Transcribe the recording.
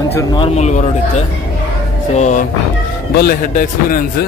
ಒಂಚೂರು normal ಬರೋಡಿತ್ತೆ. So ಬಲ್ಲೆ head experience.